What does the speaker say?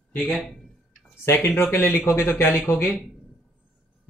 ठीक है, second row के लिए लिखोगे तो क्या लिखोगे?